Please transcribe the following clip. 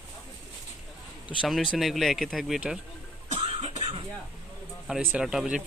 তো সামনে পিছনে এগুলো একই থাকবে এটার। আর এই সেলারটা হবে যে।